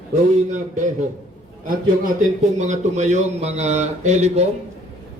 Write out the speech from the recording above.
Rowena Bejo. At yung atin pong mga tumayong mga Elibom,